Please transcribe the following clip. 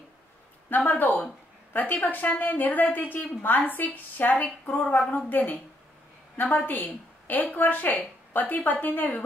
Number 2, प्रतिपक्षाने निर्दयतेची मानसिक शारीरिक क्रूर वागणूक देणे. नंबर 3, 1 वर्षे पती पत्नीने.